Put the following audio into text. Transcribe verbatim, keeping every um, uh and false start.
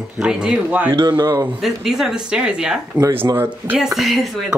You don't know. I do. Why? You don't know. Th these are the stairs, yeah? No, it's not. Yes, it is. Wait.